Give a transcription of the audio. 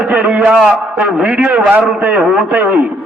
جیہڑی آ اوہ ویڈیو وائرل تے ہون تے ہی۔